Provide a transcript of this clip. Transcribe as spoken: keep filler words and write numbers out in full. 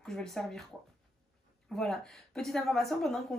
Que je vais le servir quoi. Voilà. Petite information, pendant qu'on